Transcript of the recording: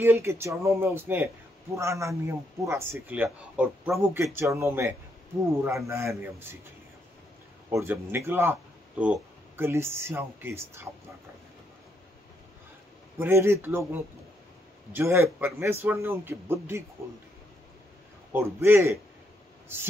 के चरणों में उसने पुराना नियम पूरा सीख लिया और प्रभु के चरणों में पूरा नया नियम सीख लिया। और जब निकला तो कलीसियाओं की स्थापना करने लगा। प्रेरित लोगों को जो है परमेश्वर ने उनकी बुद्धि खोल दी और वे।